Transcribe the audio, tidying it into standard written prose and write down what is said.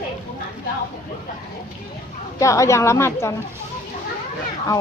เจ้า เอาอย่างละมัดเจ้านะ เอา